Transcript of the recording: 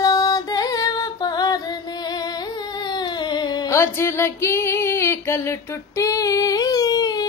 दे वपार ने। अज लगी कल टुट्टी।